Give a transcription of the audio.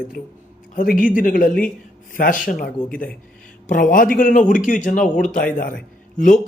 ಇದ್ರು. ಆದರೆ ಈ ದಿನಗಳಲ್ಲಿ ಫ್ಯಾಷನ್ ಆಗೋಗಿದೆ. ಪ್ರವಾದಿಗಳನ್ನು ಹುಡುಕಿ ಜನ ಓಡ್ತಾ ಇದ್ದಾರೆ. ಲೋಕ.